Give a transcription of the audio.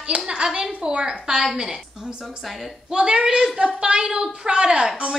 In the oven for 5 minutes. Oh, I'm so excited. Well, there it is, the final product. Oh my